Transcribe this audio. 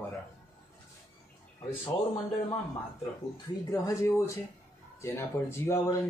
હવે સૌરમંડળમાં માત્ર પૃથ્વી ગ્રહ જ એવો છે જેના પર જીવાવરણ.